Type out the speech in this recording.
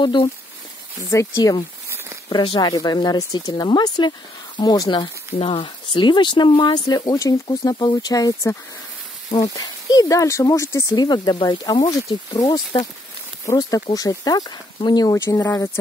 Затем прожариваем на растительном масле. Можно на сливочном масле, очень вкусно получается. Вот. И дальше можете сливок добавить, а можете просто кушать так. Мне очень нравится.